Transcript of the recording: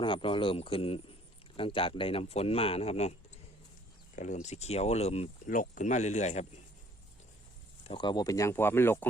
นะครับเราเริ่มขึ้น หลังจากได้น้ำฝนมานะครับเนาะ ก็เริ่มสีเขียวเริ่มลกขึ้นมาเรื่อยๆครับ แต่ก็บ่เป็นหยังเพราะว่ามันลกของ